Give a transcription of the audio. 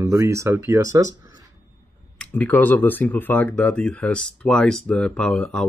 Breeze LPSs, because of the simple fact that it has twice the power